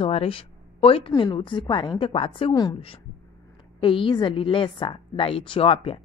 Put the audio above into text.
Horas, 8 minutos e 44 segundos. Eisa Lilesa, da Etiópia,